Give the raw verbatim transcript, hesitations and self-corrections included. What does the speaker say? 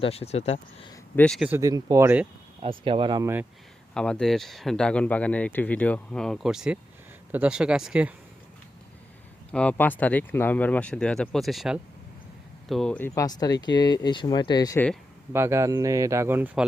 দর্শক শ্রোতা, বেশ কিছুদিন পরে আজকে আবার আমি আমাদের ড্রাগন বাগানে একটি ভিডিও করছি। তো দর্শক, আজকে পাঁচ তারিখ নভেম্বর মাসে দুই হাজার পঁচিশ সাল। তো এই পাঁচ তারিখে এই সময়টা এসে বাগানে ড্রাগন ফল।